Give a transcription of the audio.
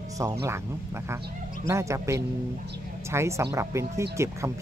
สองหลังนะคะ น่าจะเป็นใช้สำหรับเป็นที่เก็บคัม